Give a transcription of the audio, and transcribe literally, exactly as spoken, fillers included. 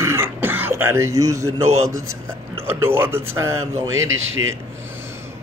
I didn't use it no other time, no other times on any shit.